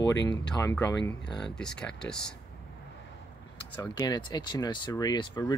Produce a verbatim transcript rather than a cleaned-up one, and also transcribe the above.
Rewarding time growing uh, this cactus. So again, it's Echinocereus.